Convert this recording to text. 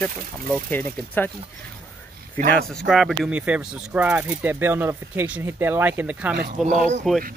Shipper. I'm located in Kentucky. If you're not a subscriber, do me a favor, subscribe, hit that bell notification, hit that like in the comments below, put